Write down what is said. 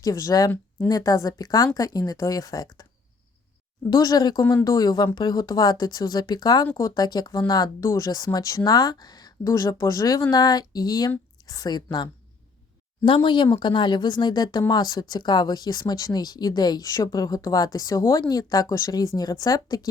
Вже не та запіканка і не той ефект. Дуже рекомендую вам приготувати цю запіканку, так як вона дуже смачна, дуже поживна і ситна. На моєму каналі ви знайдете масу цікавих і смачних ідей, що приготувати сьогодні, також різні рецептики.